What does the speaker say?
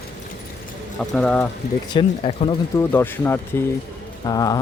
আপনারা দেখছেন এখনও কিন্তু দর্শনার্থী।